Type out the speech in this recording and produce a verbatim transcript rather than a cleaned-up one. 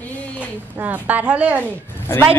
อ่าปลาเท่าเล่นี่สบาย.